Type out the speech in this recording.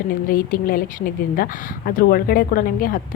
ಅಂದರೆ ಈ ತಿಂಗಳ ಎಲೆಕ್ಷನ್ ಇದ್ರಿಂದ ಅದ್ರ ಒಳಗಡೆ ಕೂಡ ನಿಮಗೆ 10.